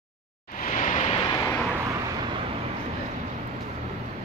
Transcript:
(no speech)